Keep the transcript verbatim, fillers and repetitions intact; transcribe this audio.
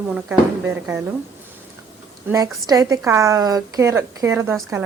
మునక్కాయలు, బీరకాయలు. నెక్స్ట్ అయితే కా కీర కీర దోసకాయలు.